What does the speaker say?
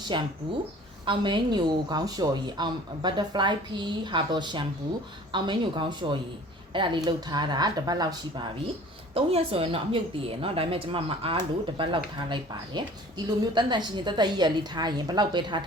Shampoo အောင်မဲညိုခေါင်းလျှော်ရည်အောင် butterfly pea herbal shampoo အောင်မဲညိုခေါင်းလျှော်ရည်အဲ့ဒါလေးလှုပ်ထားတာတပတ်လောက်ရှိပါပြီ။3ရက်ဆိုရင်တော့အမြုပ်တည်ရနော်ဒါပေမဲ့ကျမမအားလို့တပတ်လောက်ထားလိုက်ပါတယ်ဒီလိုမျိုးတန်တန်ရှင်းရှင်းတက်တက်ကြီးရလေးထားရင်ဘလောက်ပဲထား။